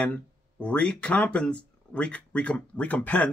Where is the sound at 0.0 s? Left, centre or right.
Centre.